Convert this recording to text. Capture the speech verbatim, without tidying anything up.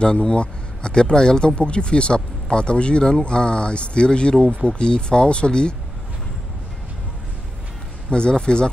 Uma, até para ela tá um pouco difícil. A pá tava girando, a esteira girou um pouquinho em falso ali, mas ela fez a